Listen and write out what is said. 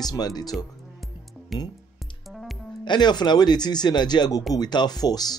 This man dey talk. Any of una wey dey think say Nigeria go go without force.